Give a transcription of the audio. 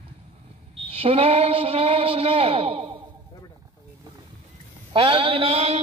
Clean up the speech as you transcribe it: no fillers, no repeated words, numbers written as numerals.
सुनो सुनो सुनो, आज दिनांक।